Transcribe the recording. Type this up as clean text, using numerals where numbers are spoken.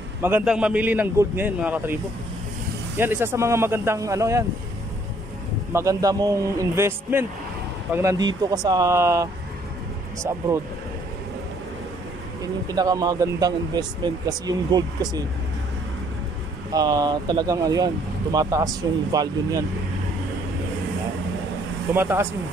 Magandang mamili ng gold ngayon, mga katribo. Yan, isa sa mga magandang ano yan. Maganda mong investment pag nandito ka sa abroad. Yan yung pinakamagandang investment kasi yung gold kasi talagang ano yan, tumataas yung value niyan. Tumataas yung